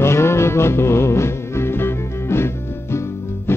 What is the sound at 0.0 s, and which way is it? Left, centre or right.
Music, left.